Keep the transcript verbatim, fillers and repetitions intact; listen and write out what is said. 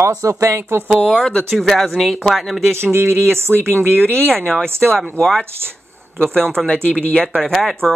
Also thankful for the two thousand eight Platinum Edition D V D of Sleeping Beauty. I know I still haven't watched the film from that D V D yet, but I've had it for